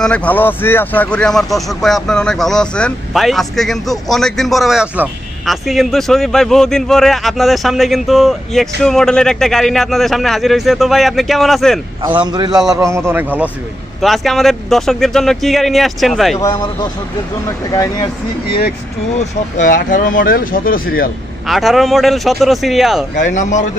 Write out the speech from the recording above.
অনেক ভালো আছি, আশা করি আমার দর্শক ভাই আপনারা অনেক ভালো আছেন। ভাই আজকে কিন্তু অনেকদিন পরে ভাই আসলাম। আজকে কিন্তু সজীব ভাই বহুদিন পরে আপনাদের সামনে কিন্তু EX2 মডেলের একটা গাড়ি নিয়ে আপনাদের সামনে হাজির হয়েছে। তো ভাই আপনি কেমন আছেন? আলহামদুলিল্লাহ, আল্লাহর রহমতে অনেক ভালো আছি ভাই। তো আজকে আমাদের দর্শকদের জন্য কি গাড়ি নিয়ে আসছেন ভাই? ভাই আমাদের দর্শকদের জন্য একটা গাড়ি নিয়ে আসছি, EX2 18 model, 17 serial. 18 model, 17 serial. গাড়ির নাম্বার হচ্ছে।